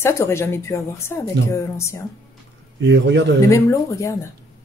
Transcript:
Ça, t'aurais jamais pu avoir ça avec l'ancien. Et regarde. Mais même l'eau, regarde.